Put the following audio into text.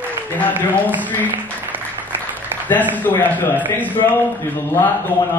They have their own street. That's just the way I feel. As things grow, there's a lot going on.